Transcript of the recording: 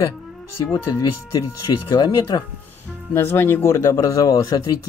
Всего-то 236 километров. Название города образовалось от реки.